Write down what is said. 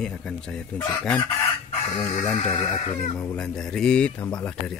Ini akan saya tunjukkan keunggulan dari Aglonema Wulandari. Tampaklah dari